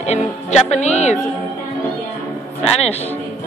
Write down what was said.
In Japanese, Spanish.